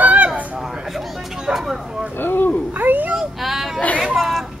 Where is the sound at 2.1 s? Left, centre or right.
Left.